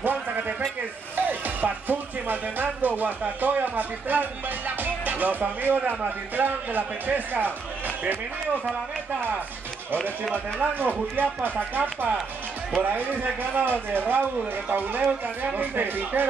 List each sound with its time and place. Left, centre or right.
0.0 s a sound: right
1.1 s speech: right
10.3 s speech: right